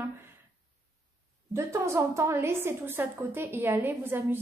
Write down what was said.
De temps en temps, laissez tout ça de côté et allez vous amuser.